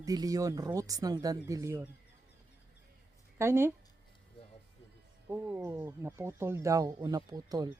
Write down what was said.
Dandelion, roots ng dandelion. Kaya ni? Oo, naputol daw o naputol.